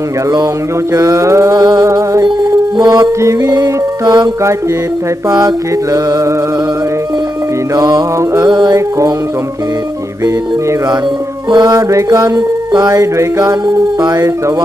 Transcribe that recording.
อย่าลงอยู่เฉยมอบชีวิตทางกายจิตให้ป้าคิดเลยพี่น้องเอ๋ยคงสมคิดชีวิตนิรันดร์มาด้วยกันไปด้วยกันไปสวรรค์